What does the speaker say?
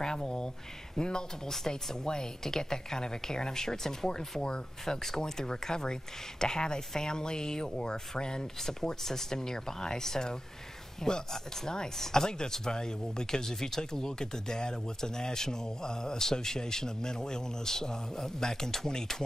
Travel multiple states away to get that kind of a care. And I'm sure it's important for folks going through recovery to have a family or a friend support system nearby. So, you know, well, it's nice. I think that's valuable because if you take a look at the data with the National Association of Mental Illness back in 2020,